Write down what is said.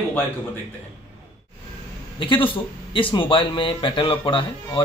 Mobile के ऊपर देखते हैं। देखिए दोस्तों, इस मोबाइल में पैटर्न लॉक पड़ा है और।